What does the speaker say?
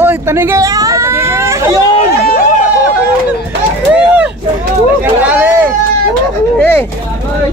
Oy, tanigi! Ayun! Eh!